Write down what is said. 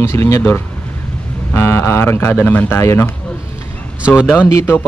Silinyador, aarangkada naman tayo, no. So down dito.